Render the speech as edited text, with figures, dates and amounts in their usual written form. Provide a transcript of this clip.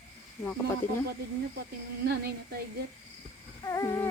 Mga kapatid niya. Kapatid niya, pati ng nanay na tiger.